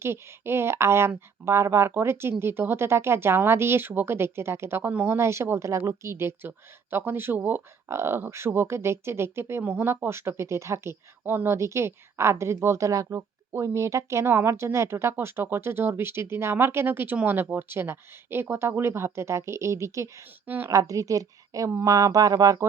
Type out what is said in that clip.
আয়ান বারবার করে চিন্তিত হতে থাকে আর জানলা দিয়ে শুভকে দেখতে থাকে। তখন মোহনা এসে বলতে লাগলো, কি দেখছো? তখনই শুভকে দেখতে দেখতে পেয়ে মোহনা কষ্ট পেতে থাকে। অন্যদিকে আদ্রিত বলতে লাগলো, ওই মেয়েটা কেন আমার জন্য এতটা কষ্ট করছে, ঝড় বৃষ্টির দিনে আমার কেন কিছু মনে পড়ছে না, এই কথাগুলি ভাবতে থাকে। এইদিকে আদ্রিতের মা বারবার করে।